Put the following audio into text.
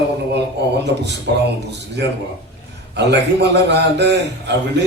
வந்த புதுசு படம், வந்த புதுசு விஜயகாந்த் படம், அழகு மலராண்ட அப்படின்னு.